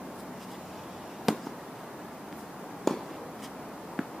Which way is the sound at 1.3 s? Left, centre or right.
Centre.